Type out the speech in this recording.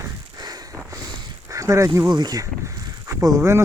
Передні вулики в половину.